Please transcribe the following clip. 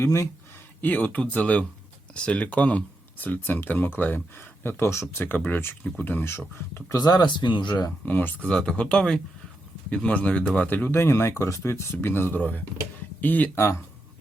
І отут залив силіконом, цим термоклеєм, для того, щоб цей кабельочок нікуди не йшов. Тобто зараз він вже, ну, можна сказати, готовий. Він можна віддавати людині, най користується собі на здоров'я. І,